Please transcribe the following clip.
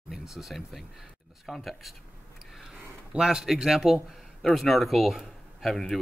Means the same thing in this context. Last example, there was an article having to do